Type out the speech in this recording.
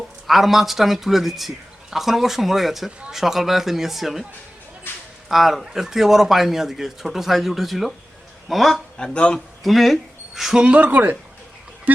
আর মাছটা আমি তুলে দিচ্ছি। এখন অবশ্য মরে গেছে, সকালবেলাতে নিয়ে এসেছি আমি। আর এর থেকে বড় পাইনি আজকে, ছোট সাইজে উঠেছিল। মামা একদম তুমি সুন্দর করে।